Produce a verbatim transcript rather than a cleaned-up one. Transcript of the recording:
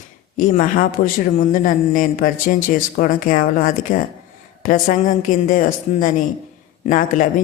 ఈ మహాపురుషుడు ముందు నన్ను నేను పరిచయం చేసుకోవడం కేవలం అధిక ప్రసంగం కిందే వస్తుందని నాకు లభించిన.